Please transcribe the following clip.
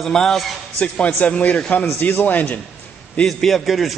Miles, 6.7 liter Cummins diesel engine. These BFGoodrich